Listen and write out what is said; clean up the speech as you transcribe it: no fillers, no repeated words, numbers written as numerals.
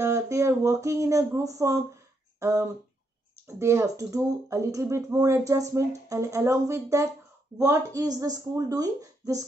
They are working in a group form. They have to do a little bit more adjustment, and along with that, what is the school doing? The